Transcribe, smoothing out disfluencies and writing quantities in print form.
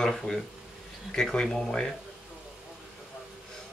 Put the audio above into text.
Фотографую. Яке клеймо має.